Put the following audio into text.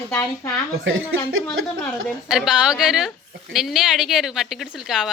దానికి ఫేమస్ అయిన వాళ్ళు ఎంతమంది ఉన్నారో తెలుసా? మరి బావగారు నిన్నే అడిగారు మట్టి గుడిసెలు కావాలి.